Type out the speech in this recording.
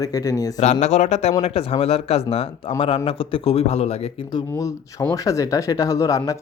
কেটে নিয়েছি। রান্না করাটা তেমন একটা ঝামেলার কাজ না, আমার রান্না করতে খুবই ভালো লাগে, কিন্তু মূল সমস্যা যেটা সেটা হলো রান্না।